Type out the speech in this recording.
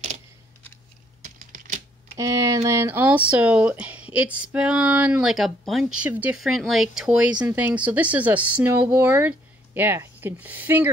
And then also, it spawned like a bunch of different like toys and things. So this is a snowboard. Yeah, you can finger